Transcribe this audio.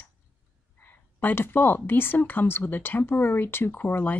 By default, vSim comes with a temporary 2-core